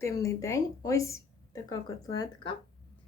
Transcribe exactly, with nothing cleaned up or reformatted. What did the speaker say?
Активний день. Ось така котлетка.